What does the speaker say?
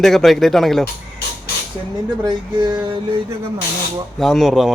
ഇതിന്റെയൊക്കെ break date ആണെങ്കിലോ? സെന്നിന്റെ brake light ഒക്കെ 400 രൂപ. 400 രൂപ.